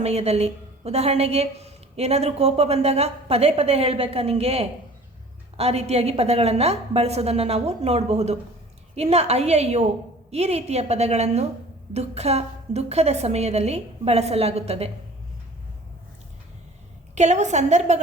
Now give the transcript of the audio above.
ಸಮಯದಲ್ಲಿ, ಉದಾಹರಣೆಗೆ ಏನಾದರೂ ಕೋಪ ಬಂದಾಗ ಪದೇ ಪದೇ ಹೇಳಬೇಕಾ ನಿನಗೆ, ಆ ರೀತಿಯಾಗಿ ಪದಗಳನ್ನು ಬಳಸೋದನ್ನು ನಾವು ನೋಡಬಹುದು. ಇನ್ನು ಅಯ್ಯಯ್ಯೋ ಈ ರೀತಿಯ ಪದಗಳನ್ನು ದುಃಖದ ಸಮಯದಲ್ಲಿ ಬಳಸಲಾಗುತ್ತದೆ. ಕೆಲವು ಸಂದರ್ಭ.